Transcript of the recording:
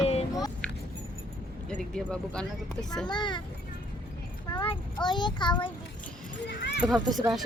এদিক দিয়ে বাবু কান্না করতেছে। মামা, ওই খাবার দিচ্ছে। তো ভাবতেছি বাসায়।